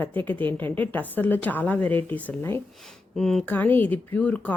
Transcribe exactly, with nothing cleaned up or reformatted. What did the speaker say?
ప్రత్యేకత ఏంటంటే టస్సర్లో చాలా వెరైటీస్ ఉన్నాయి, కానీ ఇది ప్యూర్.